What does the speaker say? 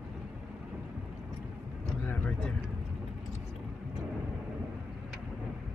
Look at that right there.